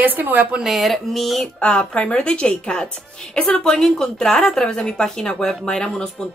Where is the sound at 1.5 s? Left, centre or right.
Left.